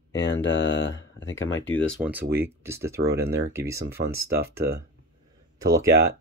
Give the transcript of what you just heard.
And I think I might do this once a week just to throw it in there, give you some fun stuff to look at.